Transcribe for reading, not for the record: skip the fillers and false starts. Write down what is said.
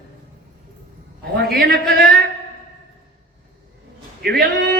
ಅವಾಗ ಏನಕ್ಕದ? ಇವೆಲ್ಲ.